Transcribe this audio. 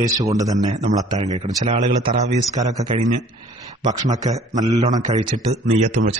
ഉദ്ദേശിച്ചുകൊണ്ട് തന്നെ നമ്മൾ അത്താഴം കഴിക്കണം. ചില ആളുകൾ തറാവീസ്കാരൊക്കെ കഴിഞ്ഞ് ഭക്ഷണമൊക്കെ നല്ലോണം കഴിച്ചിട്ട് നിയ്യത്തും വെച്ച്.